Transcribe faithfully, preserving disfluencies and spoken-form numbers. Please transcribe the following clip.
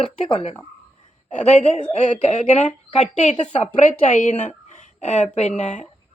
നിർത്തി കൊല്ലണം. അതായത് ഇങ്ങനെ കട്ട് ചെയ്ത് സെപ്പറേറ്റ് ആയിന്ന് പിന്നെ.